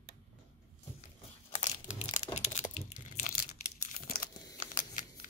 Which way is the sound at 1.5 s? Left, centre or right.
Left.